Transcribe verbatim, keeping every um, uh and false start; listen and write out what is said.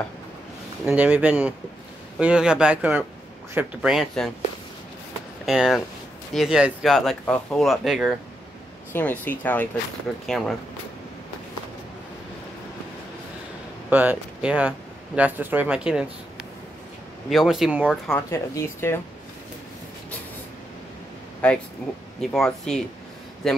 And then we've been, we just got back from a trip to Branson, and these guys got like a whole lot bigger. You can't really see Tally because of the camera. But yeah, that's the story of my kittens. If you want to see more content of these two, like you want to see them.